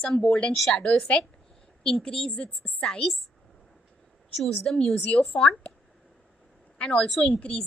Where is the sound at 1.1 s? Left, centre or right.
Left.